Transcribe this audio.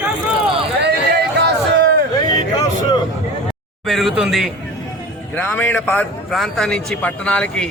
పెరుగుతుంది. గ్రామీణ ప్రాంతం నుంచి పట్టణాలకి.